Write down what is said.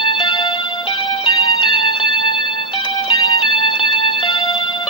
(no speech)